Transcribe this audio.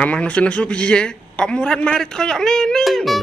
Mamah nesu-nesu piye? Kok murat-marit koyo ngene?